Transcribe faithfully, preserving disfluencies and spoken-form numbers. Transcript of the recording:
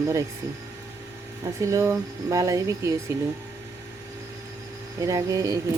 রাখছি। আসিল বালাই বিক্রি হয়েছিল এর আগে।